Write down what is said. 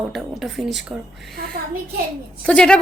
ওটা ওটা ফিনিশ করো। আমি খেয়ে নিচ্ছি। তো যেটা।